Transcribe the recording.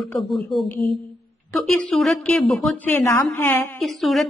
कबूल होगी। तो इस सूरत के बहुत से नाम हैं। इस सूरत।